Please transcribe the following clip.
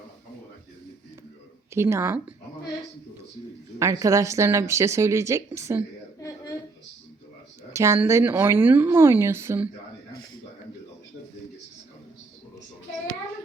Lina, arkadaşlarına bir şey söyleyecek misin? Kendin oyununu mu oynuyorsun? Yani hem suda hem de dalışta dengesiz kalırız.